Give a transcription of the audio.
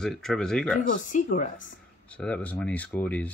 Trevor Zegras. Trevor Zegras. So that was when he scored his.